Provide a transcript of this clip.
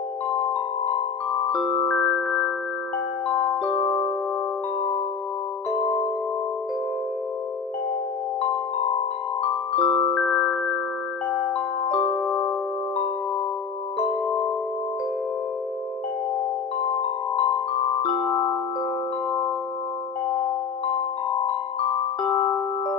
(no speech)